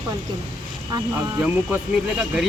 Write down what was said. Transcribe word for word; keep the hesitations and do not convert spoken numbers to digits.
Call केला आणि जम्मू काश्मीरले का घरी.